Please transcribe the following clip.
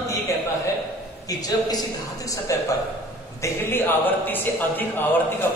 ये कहता है कि जब किसी धात्विक सतह पर देहली आवृत्ति से अधिक आवृत्ति का